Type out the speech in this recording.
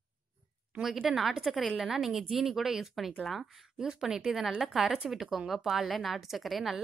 உங்ககிட்ட நாட்டு சர்க்கரை இல்லைன்னா நீங்கள் ஜீனி கூட யூஸ் பண்ணிக்கலாம். யூஸ் பண்ணிவிட்டு இதை நல்லா கரைச்சி விட்டுக்கோங்க. பாலில் நாட்டு சர்க்கரையை நல்லா.